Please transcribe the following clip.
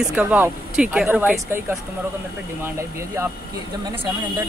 इसका। वाओ, ठीक है, अदरवाइज कई कस्टमरों का मेरे पे डिमांड आई भैया जी आपकी, जब मैंने 700।